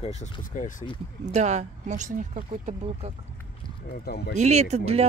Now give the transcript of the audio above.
Конечно, спускаешься и... Да, может, у них какой-то был как... Ну, там или это для